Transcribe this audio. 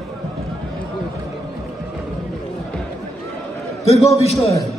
Târgoviște.